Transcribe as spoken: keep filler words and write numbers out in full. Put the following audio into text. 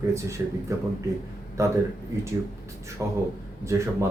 পেয়েছি সেই বিজ্ঞাপনটি তাদের ইউটিউব সহ যেসব।